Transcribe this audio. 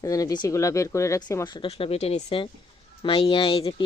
এই জন্য বিচিগুলো বের করে রাখছি, মশলা টশলা বেটে নিছে মাইয়া। এই যে।